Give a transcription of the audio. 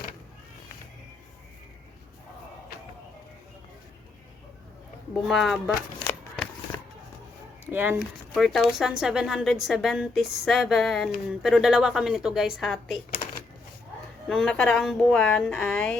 Bumaba. Yan, 4,777. Pero dalawa kami nito guys, hati. Nung nakaraang buwan ay